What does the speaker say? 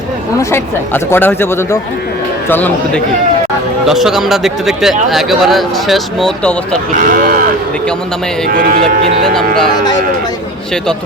59 চাই। আচ্ছা, কটা হয়েছে পর্যন্ত? চললাম একটু দেখি। দর্শক, আমরা দেখতে দেখতে একেবারে শেষ মুহূর্তে অবস্থান করছি। যে কেমন দামে এই গরুগুলো কিনলেন আমরা সেই তথ্য।